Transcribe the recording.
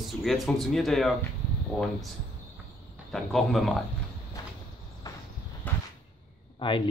Jetzt funktioniert er ja und dann kochen wir mal. Ein